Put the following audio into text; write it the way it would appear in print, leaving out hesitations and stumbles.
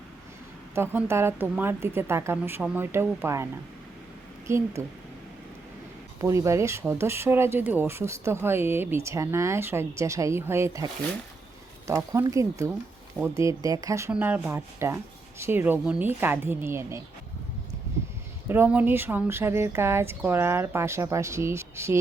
তখন তারা তোমার দিকে তাকানোর সময়টাও পায় না। কিন্তু পরিবারের সদস্যরা যদি অসুস্থ হয়ে বিছানায় শয্যাশায়ী হয়ে থাকে, তখন কিন্তু ওদের দেখাশোনার ভারটা সেই রমণী কাঁধে নিয়ে নেয়। রমণী সংসারের কাজ করার পাশাপাশি সে।